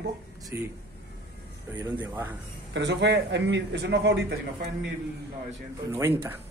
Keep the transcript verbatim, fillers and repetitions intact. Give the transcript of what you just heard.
Sí, lo dieron de baja. Pero eso fue, en mil- eso no fue ahorita, sino fue en mil novecientos noventa.